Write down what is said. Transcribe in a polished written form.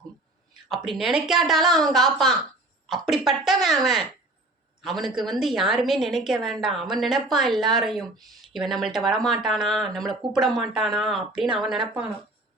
அப்படி நினைக்காட்டாலும் அவன் காப்பான். அப்படிப்பட்டவன் அவன். அவனுக்கு வந்து யாருமே நினைக்க வேண்டாம். அவன் நினைப்பான் எல்லாரையும். இவன் நம்மள்ட்ட வரமாட்டானா, நம்மளை கூப்பிட மாட்டானா அப்படின்னு அவன் நினைப்பானான்.